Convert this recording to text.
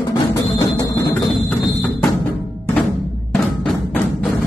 (no speech)